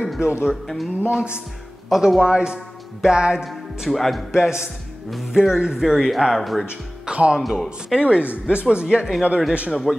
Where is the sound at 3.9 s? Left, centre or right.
Centre.